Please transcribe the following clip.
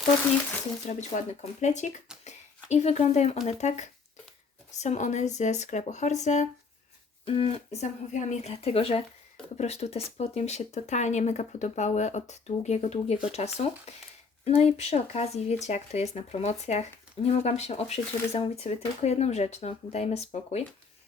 Spodnie, chcę sobie zrobić ładny komplecik. I wyglądają one tak. Są one ze sklepu Horze. Zamówiłam je dlatego, że po prostu te spodnie mi się totalnie mega podobały od długiego, długiego czasu. No i przy okazji, wiecie, jak to jest na promocjach, nie mogłam się oprzeć, żeby zamówić sobie tylko jedną rzecz, no dajmy spokój.